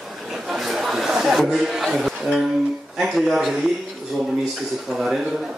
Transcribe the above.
Enkele jaren geleden, zullen de meesten zich wel herinneren,